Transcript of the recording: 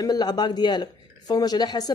العبار ديالك الفرماج على حسب.